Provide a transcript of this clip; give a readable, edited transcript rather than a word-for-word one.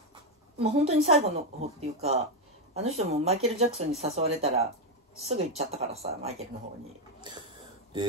もう本当に最後の方っていうか、あの人もマイケル・ジャクソンに誘われたらすぐ行っちゃったからさ、マイケルの方に。で。